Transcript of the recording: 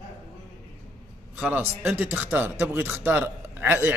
خلاص انت تختار، تبغي تختار.